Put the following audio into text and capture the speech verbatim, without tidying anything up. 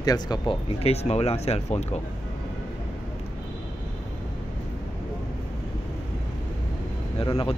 Details ko po in case mawala ang cellphone ko. Meron ako.